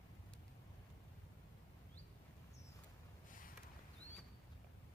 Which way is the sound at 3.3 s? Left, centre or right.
Left.